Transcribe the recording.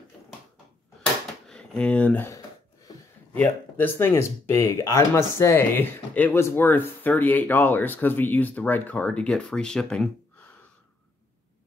And yep, this thing is big. I must say, it was worth $38 because we used the red card to get free shipping.